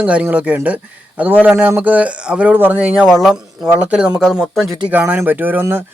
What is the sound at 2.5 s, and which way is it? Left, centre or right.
Speech, right.